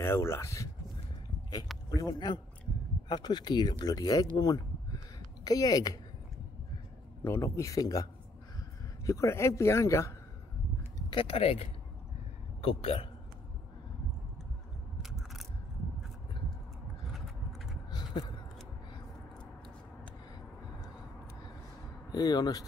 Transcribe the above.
Now, lass. Eh? What do you want now? I've just given you a bloody egg, woman. Get your egg. No, not my finger. You've got an egg behind you. Get that egg. Good girl. Hey, honest.